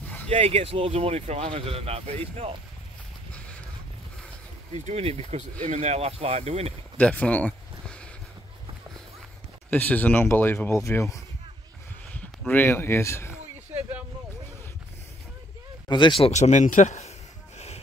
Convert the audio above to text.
Yeah, he gets loads of money from Amazon and that, but he's not. He's doing it because him and their lass like doing it. Definitely. This is an unbelievable view. Really is. Well, you said I'm not. Well, this looks a minter.